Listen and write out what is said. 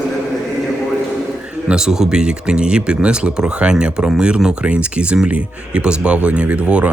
На сугубій єктенії піднесли прохання про мир на українській землі і позбавлення від ворога.